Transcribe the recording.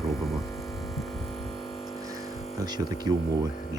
Робимо. Так що такі умови.